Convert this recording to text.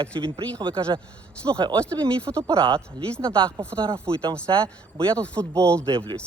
Він приїхав і каже: "Слухай, ось тобі мій фотоапарат, лізь на дах, пофотографуй там все, бо я тут футбол дивлюсь".